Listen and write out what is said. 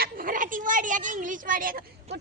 Marathi word या की English word या.